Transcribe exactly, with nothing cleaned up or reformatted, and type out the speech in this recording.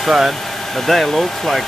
Side, but they looks like.